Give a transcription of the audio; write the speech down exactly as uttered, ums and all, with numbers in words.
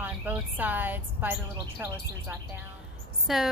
On both sides by the little trellises I found. So.